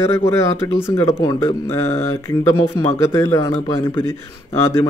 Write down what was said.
വേറെ കുറേ ആർട്ടിക്കിൾസും കിടപ്പുണ്ട്. കിങ്ഡം ഓഫ് മഗധയിലാണ് പാനിപൂരി ആദ്യമായി.